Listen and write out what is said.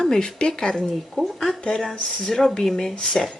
Mamy w piekarniku, a teraz zrobimy ser.